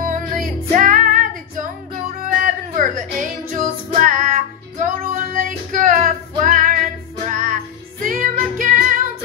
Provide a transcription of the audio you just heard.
When they die, they don't go to heaven where the angels fly. Go to a lake of fire and fry. See 'em again.